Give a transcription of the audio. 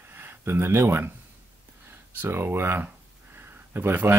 than the new one. So if I find